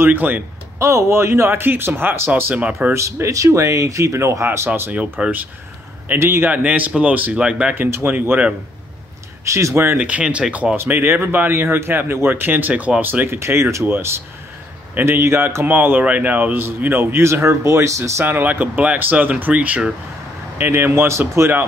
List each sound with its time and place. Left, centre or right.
0.0 s speech: right
0.7 s a man's voice: right
2.5 s speech: centre
2.9 s speech: right
5.2 s speech: centre
6.1 s a man's voice: right
6.5 s speech: right
7.7 s a man's voice: right
9.4 s speech: right
9.9 s speech: centre
10.8 s a man's voice: right
13.4 s a man's voice: right
18.2 s a man's voice: right